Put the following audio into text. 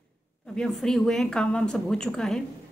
अभी हम फ्री हुए हैं, काम वाम सब हो चुका है।